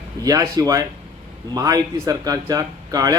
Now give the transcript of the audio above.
याशिवाय महायुती सरकारच्या काळ्या.